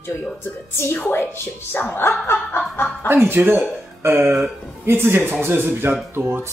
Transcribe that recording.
就有这个机会选上了。那你觉得，因为之前从事的是比较多。